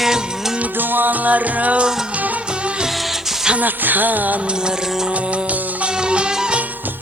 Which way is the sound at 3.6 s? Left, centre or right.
Right.